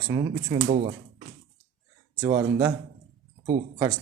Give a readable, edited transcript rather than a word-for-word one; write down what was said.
Maksimum 3000 dollar civarında pul xərclənir.